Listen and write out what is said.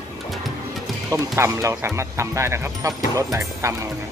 ส้มตำเราสามารถตำได้นะครับชอบกินรสไหนก็ตำเอานะ